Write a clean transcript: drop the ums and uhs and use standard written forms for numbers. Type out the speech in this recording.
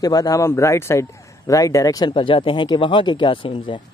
के बाद हम right side, right direction पर जाते हैं कि वहाँ के क्या सीन्स हैं।